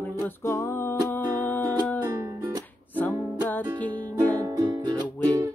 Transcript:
It was gone. Somebody came and took it away.